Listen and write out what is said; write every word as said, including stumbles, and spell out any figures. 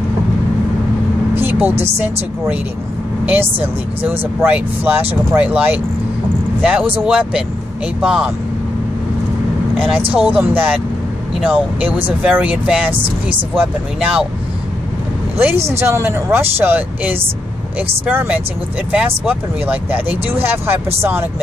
People disintegrating instantly because it was a bright flash, like a bright light. That was a weapon, a bomb. And I told them that, you know, it was a very advanced piece of weaponry. Now, ladies and gentlemen, Russia is experimenting with advanced weaponry like that. They do have hypersonic